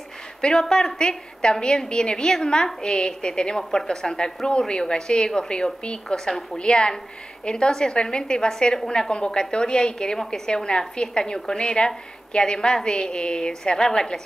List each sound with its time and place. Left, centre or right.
0.4 s a woman's voice: centre